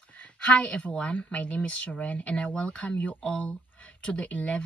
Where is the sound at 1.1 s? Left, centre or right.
Left.